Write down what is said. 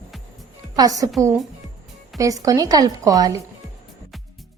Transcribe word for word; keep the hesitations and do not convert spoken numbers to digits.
పసుపు వేసుకొని కలుపుకోవాలి.